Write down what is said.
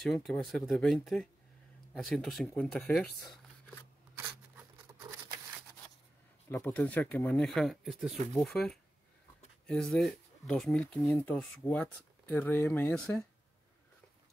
Que va a ser de 20 a 150 Hz. La potencia que maneja este subwoofer es de 2500 watts RMS.